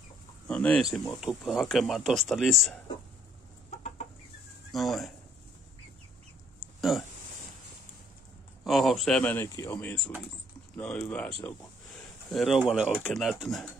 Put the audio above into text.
No niin, Simo, tuuppa hakemaan tosta lisää. Noin. Noin. Oho, se menikin omiin suihin. No hyvä se on, kun ei rouvalle oikein näyttänyt.